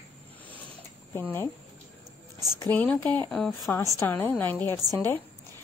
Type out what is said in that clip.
പിന്നെ സ്ക്രീനൊക്കെ ഫാസ്റ്റാണ്, 90 ഹെർട്സിന്റെ.